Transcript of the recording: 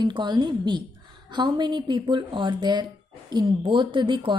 In colony B. How many people are there in both the